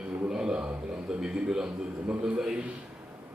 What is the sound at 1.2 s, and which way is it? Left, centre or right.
Mantra, centre.